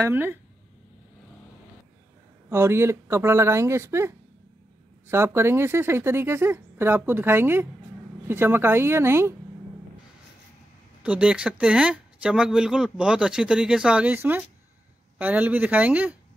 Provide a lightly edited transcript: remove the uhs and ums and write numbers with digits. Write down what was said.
हमने, और ये कपड़ा लगाएंगे इस पे, साफ करेंगे इसे सही तरीके से, फिर आपको दिखाएंगे कि चमक आई या नहीं। तो देख सकते हैं चमक बिल्कुल बहुत अच्छी तरीके से आ गई इसमें। पैनल भी दिखाएंगे।